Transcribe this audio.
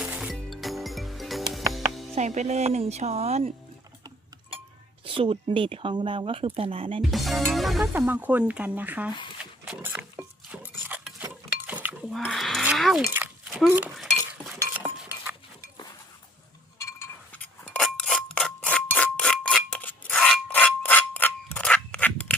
ใส่ไปเลย1ช้อน สูตรเด็ดของเราก็คือปลาร้านั่นเองจากนั้นเราก็จะมาคนกันนะคะ ว้าว